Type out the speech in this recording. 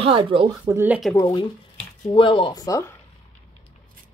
Hydro with leca growing well off.